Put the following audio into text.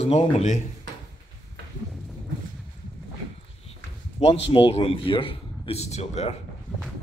Normally one small room here is still there.